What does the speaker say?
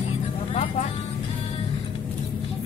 Gak apa-apa.